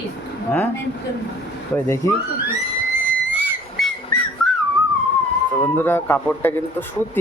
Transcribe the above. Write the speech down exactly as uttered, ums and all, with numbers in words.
হ্যাঁ, ওই দেখি। তো বন্ধুরা, কাপড়টা কিন্তু সুতি।